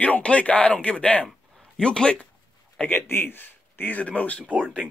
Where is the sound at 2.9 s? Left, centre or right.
Left.